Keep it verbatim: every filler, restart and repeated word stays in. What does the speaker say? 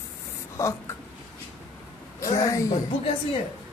Fuck. क्या है ये? बदबू कैसी है?